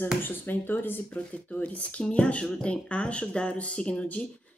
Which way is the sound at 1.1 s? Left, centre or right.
Left.